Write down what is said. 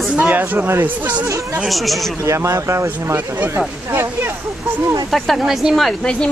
Я журналіст. Ну і що, що журналіст? Я маю право знімати. Так, не знімають, не знімають.